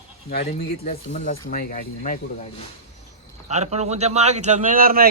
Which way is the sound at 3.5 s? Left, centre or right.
Right.